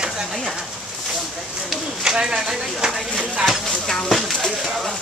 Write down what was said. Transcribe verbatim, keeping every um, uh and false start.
Mấy à? Cao lắm.